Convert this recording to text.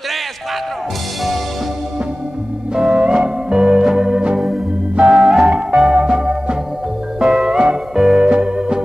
Tres, cuatro.